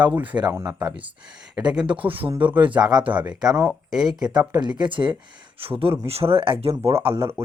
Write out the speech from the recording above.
আবুল ফেরাউনা তাবিজ। এটা কিন্তু খুব সুন্দর করে জাগাতে হবে, কেন এই কেতাবটা লিখেছে সুদূর মিশরের একজন বড় আল্লাহর।